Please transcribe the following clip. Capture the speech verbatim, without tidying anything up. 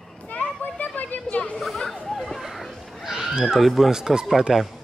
Ne, pojďte, pojďte mě. No tady budeme dneska spát.